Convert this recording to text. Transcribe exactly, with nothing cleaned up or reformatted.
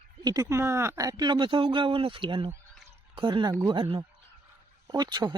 એ ટૂંકમાં આટલો બધો ઉગાવો નથી આનો, ઘરના ગુવારનો ઓછો.